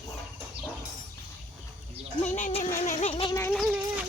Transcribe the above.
ไม่ไม่ไม่ไม่ไม่ไม่ไม่ไม่ไม่ไม่